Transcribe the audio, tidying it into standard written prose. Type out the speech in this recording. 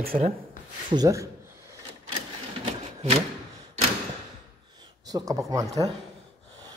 الفرن فوزر، هي القبق مالته.